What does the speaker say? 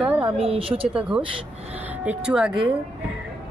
আমি সুচেতা ঘোষ। একটু আগে।